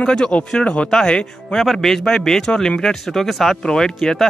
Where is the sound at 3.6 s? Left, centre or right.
Centre.